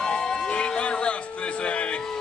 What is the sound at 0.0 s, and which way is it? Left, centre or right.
Music, centre.